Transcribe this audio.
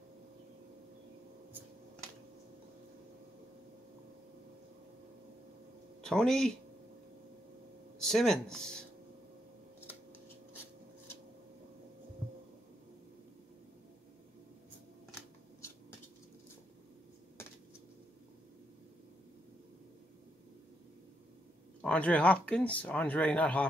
Tony Simmons. Andre Hopkins. Andre, not Hopkins.